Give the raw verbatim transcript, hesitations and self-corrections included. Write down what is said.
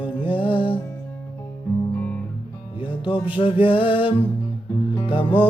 Nie. Ja dobrze wiem, ta.